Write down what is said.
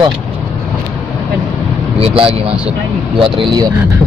Duit lagi masuk 2 triliun.